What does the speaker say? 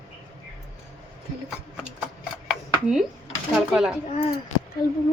కలపాలా? కలుపు.